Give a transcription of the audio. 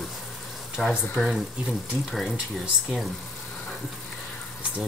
Drives the burn even deeper into your skin.